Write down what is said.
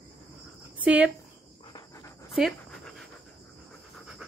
Sit. Sit.